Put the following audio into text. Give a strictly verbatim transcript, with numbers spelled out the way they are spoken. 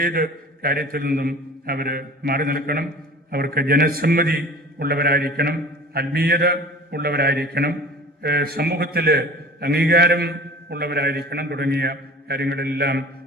ഏത് കാര്യത്തിൽ നിന്നും അവർ മാറി നിൽക്കണം. അവർക്ക് ജനസമ്മതി ഉള്ളവരായിരിക്കണം, ആത്മീയത ഉള്ളവരായിരിക്കണം, സമൂഹത്തിൽ അംഗീകാരം ഉള്ളവരായിരിക്കണം തുടങ്ങിയ കാര്യങ്ങളെല്ലാം.